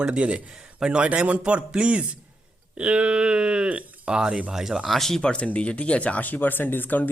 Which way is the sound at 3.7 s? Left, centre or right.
Right.